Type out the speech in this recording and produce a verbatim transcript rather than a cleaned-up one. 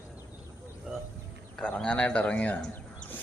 കറങ്ങാനായിട്ട് ഇറങ്ങിയതാണ്.